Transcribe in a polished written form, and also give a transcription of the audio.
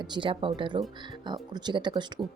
Jeera powder, ರುಚಿಗೆ ತಕ್ಕಷ್ಟು ಉಪ್ಪು.